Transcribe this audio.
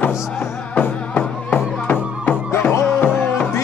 The old